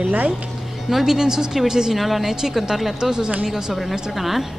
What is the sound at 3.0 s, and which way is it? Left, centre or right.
Speech, right.